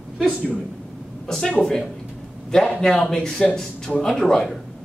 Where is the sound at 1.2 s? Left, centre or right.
Centre.